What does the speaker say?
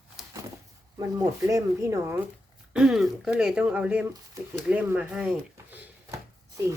มันหมดเล่มพี่น้อง ก็เลยต้องเอาเล่มอีกเล่มมาให้